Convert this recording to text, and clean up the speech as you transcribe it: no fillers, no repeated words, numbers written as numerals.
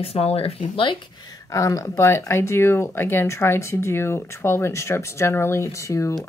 Smaller if you'd like, but I do, again, try to do 12-inch strips generally to